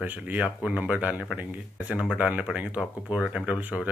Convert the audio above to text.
Special, ये आपको number डालने पड़ेंगे, ऐसे नंबर डालने पड़ेंगे तो आपको पूरा time table show हो जाएगा।